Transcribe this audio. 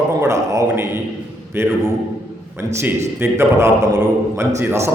కూడా ఆవు నెయ్యి, పెరుగు, మంచి స్నిగ్ధ పదార్థములు, మంచి రస.